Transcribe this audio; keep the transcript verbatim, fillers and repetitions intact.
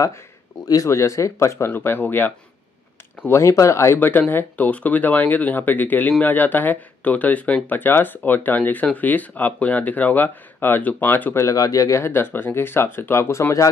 इस वजह से पचपन रुपये हो गया। वहीं पर आई बटन है तो उसको भी दबाएंगे तो यहाँ पे डिटेलिंग में आ जाता है। टोटल स्पेंड पचास और ट्रांजैक्शन फीस आपको यहाँ दिख रहा होगा जो पाँच रुपये लगा दिया गया है दस परसेंट के हिसाब से। तो आपको समझ आ।